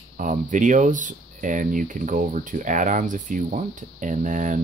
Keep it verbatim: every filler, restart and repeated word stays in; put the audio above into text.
um, videos, and you can go over to add-ons if you want, and then